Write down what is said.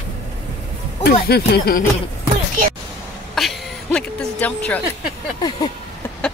Look at this dump truck.